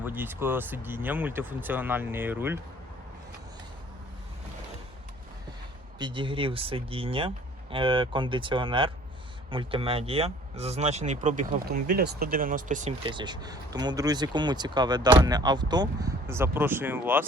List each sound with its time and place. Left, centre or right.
0.0 s speech: centre
6.0 s speech: centre